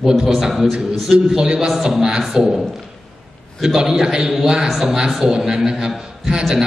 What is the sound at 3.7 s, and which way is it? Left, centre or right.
A man's voice, centre.